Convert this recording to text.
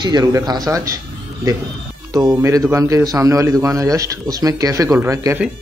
ज़रूर है खास आज। देखो तो मेरे दुकान के जो सामने वाली दुकान है जस्ट, उसमें कैफ़े खुल रहा है। कैफ़े।